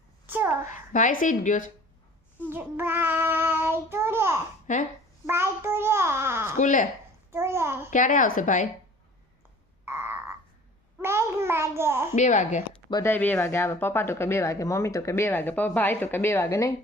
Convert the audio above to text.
ભાઈ સીટ ગયો છે. હે? સ્કૂલે? ક્યારે આવશે ભાઈ? 2 વાગે. બધાય 2 વાગે આવે. પપ્પા તો કે 2 વાગે, મમ્મી તો કે 2 વાગે, ભાઈ તો કે 2 વાગે, નહીં?